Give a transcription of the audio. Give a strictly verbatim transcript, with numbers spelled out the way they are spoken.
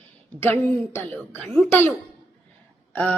గంటలు గంటలు.